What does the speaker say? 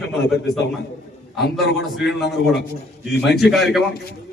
మిమ్మల్ని అభ్యర్థిస్తా ఉన్నా. అందరూ కూడా శ్రేణులందరూ కూడా ఇది మంచి కార్యక్రమం.